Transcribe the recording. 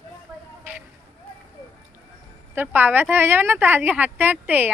তোর পা ব্যথা হয়ে যাবে না তো আজকে হাঁটতে হাঁটতে?